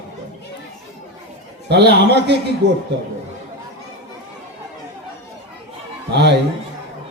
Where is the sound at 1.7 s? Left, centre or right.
Right.